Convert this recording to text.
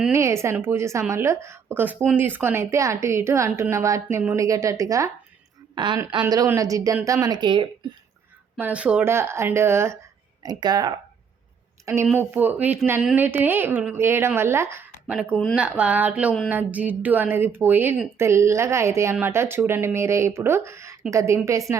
అన్నీ వేసాను పూజ సామాన్లు. ఒక స్పూన్ తీసుకొని అయితే అటు ఇటు అంటున్న వాటిని మునిగేటట్టుగా అందులో ఉన్న జిడ్డంతా మనకి మన సోడా అండ్ ఇంకా నిమ్ముప్పు వీటిని అన్నిటినీ వేయడం వల్ల మనకు ఉన్న వాటిలో ఉన్న జిడ్డు అనేది పోయి తెల్లగా అవుతాయి అన్నమాట. చూడండి మీరే ఇప్పుడు ఇంకా దింపేసిన.